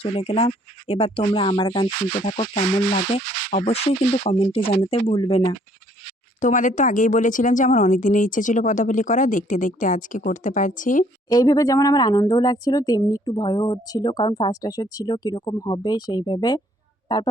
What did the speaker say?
চলে গেলাম। এবার তোমরা আমার গান শুনতে থাকো, কেমন লাগে অবশ্যই কিন্তু কমেন্টে জানাতে ভুলবে না। তোমাদের তো আগেই বলেছিলাম যে আমার অনেক দিনের ইচ্ছে ছিল পদাবলী করা, দেখতে দেখতে আজকে করতে পারছি। এই ভেবে যেমন আমার আনন্দও লাগছিল, তেমনি একটু ভয়ও হচ্ছিল, কারণ ফার্স্ট আসর ছিল, কীরকম হবে সেই ভেবে। তারপর।